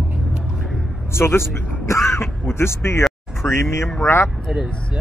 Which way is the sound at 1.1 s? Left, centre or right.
Left.